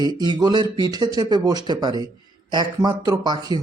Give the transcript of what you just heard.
ঈগলের পিঠে চেপে বসতে পারে একমাত্র পাখি।